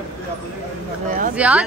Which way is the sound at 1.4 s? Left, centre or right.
Centre.